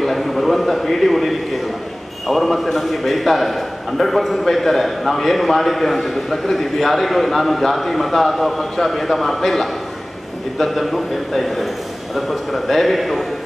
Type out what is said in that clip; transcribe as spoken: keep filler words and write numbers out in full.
ಇಲ್ಲ, ಇನ್ನು ಬರುವಂಥ ಪೀಳಿ ಉಳಿಲಿಕ್ಕೆ ಇಲ್ಲ. ಅವರು ಮತ್ತೆ ನಮಗೆ ಬೈತಾರೆ, ಹಂಡ್ರೆಡ್ ಪರ್ಸೆಂಟ್ ಬೈತಾರೆ, ನಾವು ಏನು ಮಾಡಿದ್ದೇವೆ ಅಂತ. ಇದು ಪ್ರಕೃತಿ, ಇದು ಯಾರಿಗೂ ನಾನು ಜಾತಿ ಮತ ಅಥವಾ ಪಕ್ಷ ಭೇದ ಮಾಡ್ತಾ ಇಲ್ಲ, ಇದ್ದದ್ದನ್ನು ಹೇಳ್ತಾ ಇದ್ದೇವೆ. ಅದಕ್ಕೋಸ್ಕರ ದಯವಿಟ್ಟು.